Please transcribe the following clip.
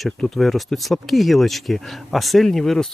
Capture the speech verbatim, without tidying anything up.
Тут виростуть слабкі гілочки, а сильні виростуть.